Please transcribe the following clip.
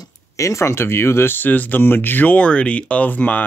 In front of you, this is the majority of my